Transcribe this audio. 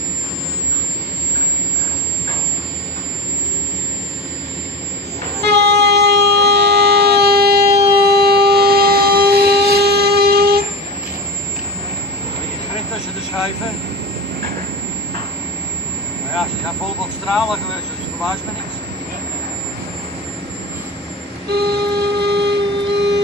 Grint tussen de schuiven. Maar ja, ze zijn volop aan het stralen geweest, dus het verbaast me niks.